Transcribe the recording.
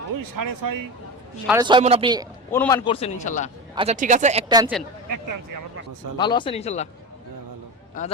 ওই 6.5। 6.5 মন আপনি অনুমান করছেন ইনশাল্লাহ। আচ্ছা ঠিক আছে, একটা আনছেন। একটা আনছি আমার। ভালো আছেন ইনশাল্লাহ? হ্যাঁ, ভালো।